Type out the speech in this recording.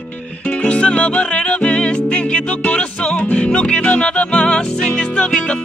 Cruzan la barrera de este inquieto corazón, no queda nada más en esta habitación.